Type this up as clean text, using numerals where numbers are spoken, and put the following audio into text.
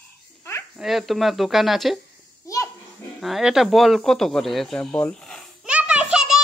এ, তোমার দোকান আছে? হ্যাঁ, এটা বল কত করে? এটা বল?